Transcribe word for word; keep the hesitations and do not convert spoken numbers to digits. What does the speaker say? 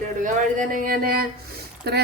വഴുതനങ്ങനെ ഇത്ര.